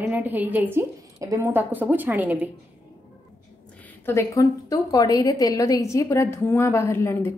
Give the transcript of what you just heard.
Marinate ହେଇଯାଇଛି, ଏବେ ମୁଁ ତାକୁ ସବୁ ଛାଣି ନେବି। ତ ଦେଖନ୍ତୁ, କଡ଼େଇରେ ତେଲ ଦେଇଛି, ପୁରା ଧୂଆଁ ବାହାରିଲାଣି।